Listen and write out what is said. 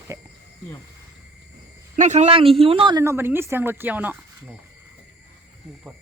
นั่งข้างล่างนี่หิวนอนเลยเนาะบัดนี้มีเสียงรถเกี่ยวเนาะ นี่ หมูปัด